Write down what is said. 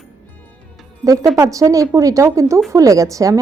দেখতে পাচ্ছেন এই পুরিটাও কিন্তু ফুলে গেছে। আমি